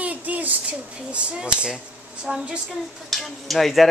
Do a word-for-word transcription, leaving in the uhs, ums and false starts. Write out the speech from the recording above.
Need these two pieces. Okay. So I'm just gonna put them here. No, is that